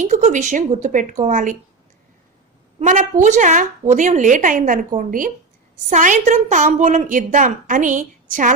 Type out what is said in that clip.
ఇంకొక విషయం గుర్తుపెట్టుకోవాలి. మన పూజ ఉదయం లేట్ అయిందనుకోండి, సాయంత్రం తాంబూలం ఇద్దాం అని చాలా.